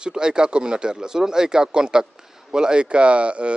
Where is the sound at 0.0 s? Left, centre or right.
Centre.